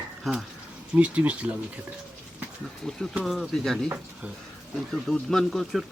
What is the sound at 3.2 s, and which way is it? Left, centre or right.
Speech, centre.